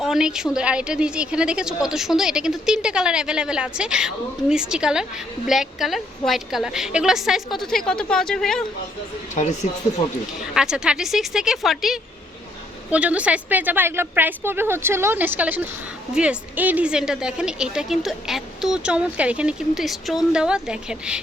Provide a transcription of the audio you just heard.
অনেক সুন্দর। আর এটা নিচে এখানে দেখেছো কত সুন্দর, এটা কিন্তু তিনটে কালার অ্যাভেলেবেল আছে, মিষ্টি colour, black colour, white colour. এগুলোর সাইজ কত থেকে কত পাওয়া যাবে ভাইয়া? 36 to 40। আচ্ছা, 36 থেকে 40 পর্যন্ত সাইজ পেয়ে যাবে। আর এগুলো প্রাইস পড়বে হচ্ছে হলো next collection. Viewers, এই ডিজাইনটা দেখেন, এটা কিন্তু এত চমৎকার, এখানে কিন্তু স্টোন দেওয়া দেখেন।